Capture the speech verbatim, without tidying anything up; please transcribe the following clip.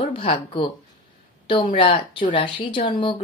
ভাগ্য। তোমরা চুরাশি জন্ম।